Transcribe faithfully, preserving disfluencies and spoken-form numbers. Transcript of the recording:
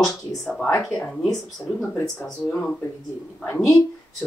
Кошки и собаки, они с абсолютно предсказуемым поведением. Они все